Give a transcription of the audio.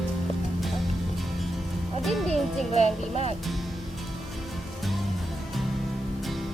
อ๋อดิ้นดีจริงๆแรงดีมาก